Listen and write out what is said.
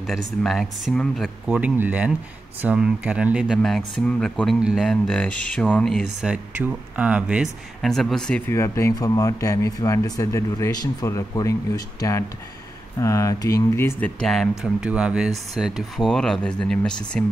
That is the maximum recording length. So currently the maximum recording length shown is 2 hours. And suppose if you are playing for more time, if you want to set the duration for recording, you start to increase the time from 2 hours to 4 hours, then you must